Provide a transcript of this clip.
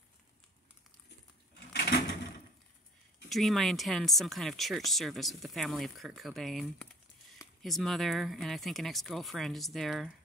Dream I intend some kind of church service with the family of Kurt Cobain. His mother, and I think an ex-girlfriend, is there.